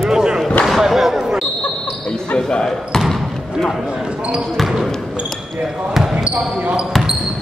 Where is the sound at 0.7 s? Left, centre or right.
Centre.